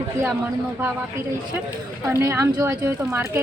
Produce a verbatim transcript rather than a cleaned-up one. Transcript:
રૂપિયા મણનો ભાવ આપી રહી છે અને આમ જોવા જોઈએ તો માર્કેટ.